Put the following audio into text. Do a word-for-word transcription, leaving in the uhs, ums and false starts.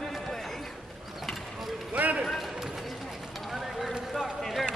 Landon.